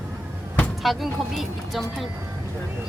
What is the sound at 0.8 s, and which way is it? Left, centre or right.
Speech, centre.